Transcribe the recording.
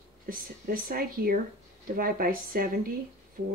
This side here, divide by 74